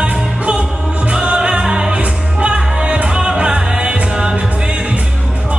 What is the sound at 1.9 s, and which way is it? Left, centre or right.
Music, right.